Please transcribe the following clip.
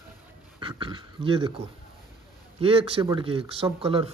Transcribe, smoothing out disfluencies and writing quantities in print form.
ये देखो, ये एक से बढ़ के एक, सब कलर।